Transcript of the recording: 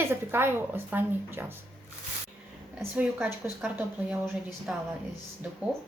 Запікаю останній час. Свою качку з картоплею я вже дістала із духовки.